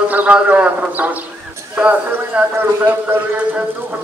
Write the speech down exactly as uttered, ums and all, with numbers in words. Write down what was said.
Ceva rău a făcut. De asemenea, te rugăm, dăruiește Duhul.